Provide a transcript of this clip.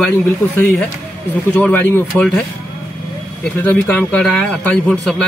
Wiring बिल्कुल सही है, इसमें कुछ और वायरिंग में फॉल्ट है। एक्सीलेटर भी काम कर रहा है, 48 वोल्ट सप्लाई।